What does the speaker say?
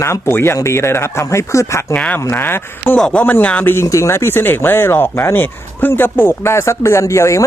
น้ำปุ๋ยอย่างดีเลยนะครับทำให้พืชผักงามนะต้องบอกว่ามันงามดีจริงๆนะพี่เซนเอกไม่ได้หลอกนะนี่เพิ่งจะปลูกได้สักเดือนเดียวเอง